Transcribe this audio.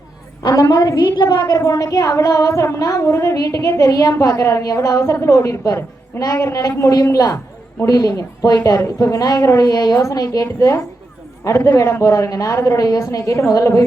அந்த மாதிரி வீட்டில் பார்க்குற பொண்ணுக்கே அவ்வளோ அவசரம்னா முருகர் வீட்டுக்கே தெரியாமல் பார்க்குறாருங்க. எவ்வளோ அவசரத்தில் ஓடி இருப்பார். விநாயகர் நினைக்க முடியுங்களா? முடியலைங்க, போயிட்டாரு. இப்போ விநாயகருடைய யோசனை கேட்டுட்டு அடுத்த வேடம் போறாருங்க. நாரதருடைய யோசனை கேட்டு முதல்ல போய்.